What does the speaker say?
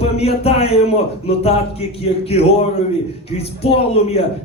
Пам'ятаємо нотатки Кіркегорові крізь полум'я.